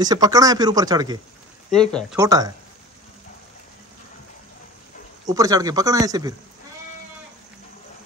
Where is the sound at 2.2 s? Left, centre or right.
Centre.